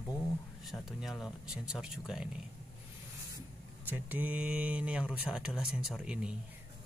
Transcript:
Satunya sensor juga ini. Jadi ini yang rusak adalah sensor ini.